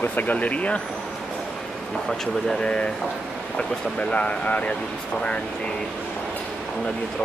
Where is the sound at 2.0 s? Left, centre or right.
Centre.